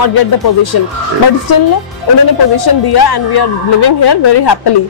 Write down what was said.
Get the position, but still उन्होंने position दिया and we are living here very happily.